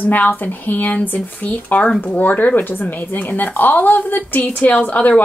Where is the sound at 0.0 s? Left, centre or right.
Left.